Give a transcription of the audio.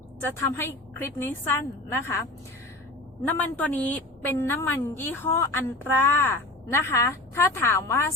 จะทำให้คลิปนี้สั้นนะคะ น้ำมันตัวนี้เป็นน้ำมันยี่ห้ออันตรานะคะ ถ้าถามว่า